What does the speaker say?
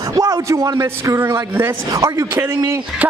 Why would you want to miss scootering like this? Are you kidding me?